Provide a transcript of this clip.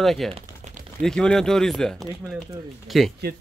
Aka. 2 million 400 da. 2 million 400. Keng.